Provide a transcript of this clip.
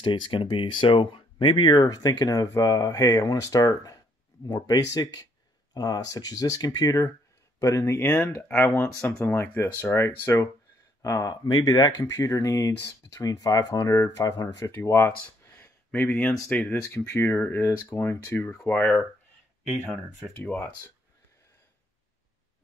State's going to be. So maybe you're thinking of, hey, I want to start more basic, such as this computer, but in the end, I want something like this, all right? So maybe that computer needs between 500, 550 watts. Maybe the end state of this computer is going to require 850 watts.